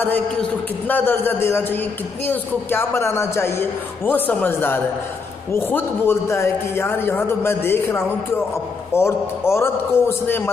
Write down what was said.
है कि उसको कितना दर्जा देना चाहिए, कितनी उसको क्या बनाना चाहिए, वो समझदार है। वो खुद बोलता है कि यार यहाँ तो मैं देख रहा हूँ कि औरत को उसने।